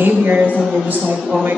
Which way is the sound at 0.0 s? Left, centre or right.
Right.